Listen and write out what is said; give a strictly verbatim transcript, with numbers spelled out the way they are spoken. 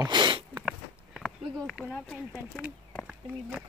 We go, if we're not paying attention, then we look.